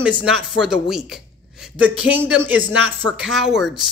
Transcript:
Is not for the weak. The kingdom is not for cowards.